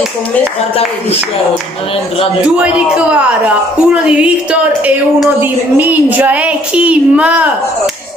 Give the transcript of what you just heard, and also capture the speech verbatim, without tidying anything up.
Guarda che dicevo, non è entrato. Due di Kvara, uno di Victor e uno di Minja e Kim.